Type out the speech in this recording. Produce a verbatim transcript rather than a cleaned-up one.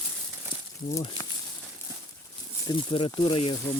О, температура його.